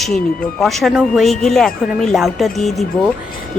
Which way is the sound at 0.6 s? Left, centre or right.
Centre.